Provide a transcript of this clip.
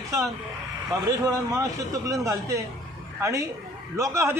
बाबरेश्वरान मातशें तकलेन घालचें आनी लोकां खातीर.